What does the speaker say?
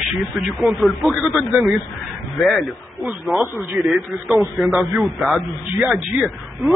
Machista de controle. Por que que eu tô dizendo isso? Velho, os nossos direitos estão sendo aviltados dia a dia.